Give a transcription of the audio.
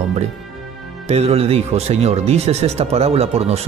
Hombre. Pedro le dijo: Señor, ¿dices esta parábola por nosotros?